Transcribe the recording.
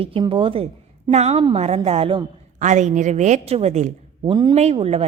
போது நாம் மறந்தாலும் அதை நிறைவேற்றுவதில் உண்மை உள்ளவர்.